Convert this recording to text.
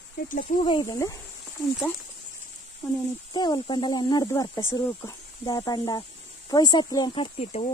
ಇಟ್ಲ ಪೂ ಬೈದಂಡು ಇಂಚ ಒಂದೇನಿತ್ತೆ ಒಲ್ಪಂಡಲ ನಡ್ದು ಬರ್ಪೆ ಸುರುಕು ದಾಯಪಂಡ ಪೊಯ್ಸತ್ಲೆ ಕಟ್ತಿತ್ತು.